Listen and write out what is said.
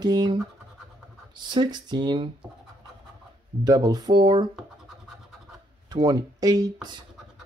16, 44, 28.